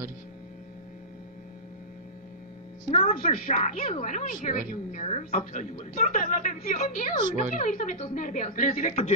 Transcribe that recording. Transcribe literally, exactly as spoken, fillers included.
Nerves are shot. Ew, I don't want to hear about your nerves. I'll tell you what it is. Corta la tensión. Ew, no quiero oír sobre tus nervios. Les diré que.